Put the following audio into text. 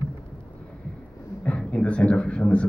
In the center of your film is a